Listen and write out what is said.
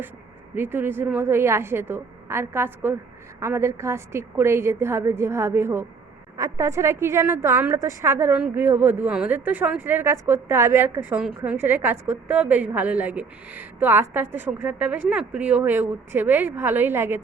ঋতু ঋতুর মতোই আসে তো, আর আমাদের কাজ ঠিক করেই যেতে হবে যেভাবে হোক। আর তাছাড়া কি জানো তো, আমরা তো সাধারণ গৃহবধূ, আমাদের তো সংসারের কাজ করতে হবে, আর সংসারের কাজ করতেও বেশ ভালো লাগে। তো আস্তে আস্তে সংসারটা বেশ না প্রিয় হয়ে উঠছে, বেশ ভালোই লাগে।